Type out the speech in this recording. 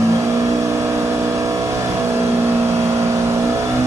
(no speech)